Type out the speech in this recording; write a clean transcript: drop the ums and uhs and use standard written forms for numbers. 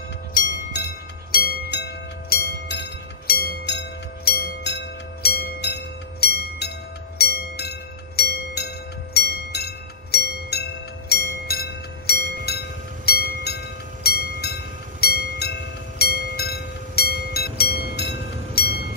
(no speech)